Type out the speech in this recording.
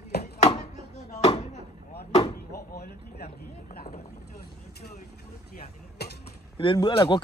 Đến bữa là có.